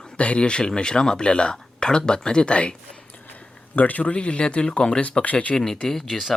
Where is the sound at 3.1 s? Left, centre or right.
Left.